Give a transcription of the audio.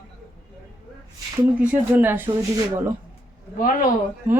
তুমি কিসের জন্য আসো ওইদিকে বলো। বলো।